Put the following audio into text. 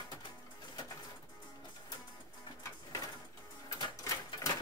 (no speech)